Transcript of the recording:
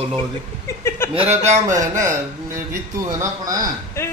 लो जी, मेरे ब्याह में है ना, रितु है ना अपना।